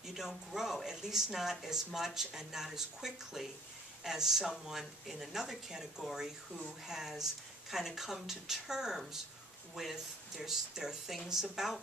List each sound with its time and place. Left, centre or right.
0.0 s speech: centre